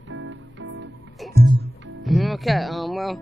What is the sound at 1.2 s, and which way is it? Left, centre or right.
Music, centre.